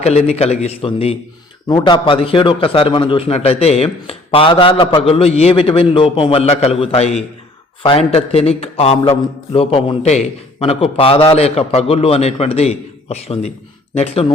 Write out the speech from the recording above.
ఆకలిని కలిగిస్తుంది. 117 ఒక్కసారి మనం చూసినట్లయితే పాదాల పగుళ్ళు ఏ విటమిన్ లోపం వల్ల కలుగుతాయి? పాంటోథెనిక్ ఆమ్లం లోపం ఉంటే మనకు పాదాల యొక్క పగుళ్ళు అనేటువంటిది వస్తుంది. నెక్స్ట్.